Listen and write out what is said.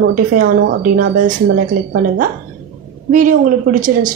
Notify ஆகணும் அப்படின்னா bell சிம்பலை click பண்ணுங்கள். வீடியோ உங்களுக்கு பிடிச்சிருந்துச்சு.